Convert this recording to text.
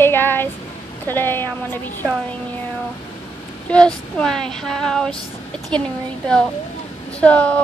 Hey guys, today I'm going to be showing you just my house. It's getting rebuilt. So